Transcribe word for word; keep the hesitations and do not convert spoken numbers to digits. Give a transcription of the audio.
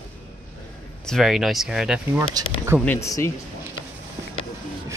It's a very nice car, definitely worth coming in to see.